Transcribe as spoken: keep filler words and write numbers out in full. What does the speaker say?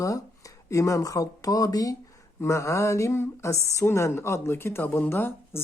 Da İmam Hattabi Mealim Es-Sunan adlı kitabında.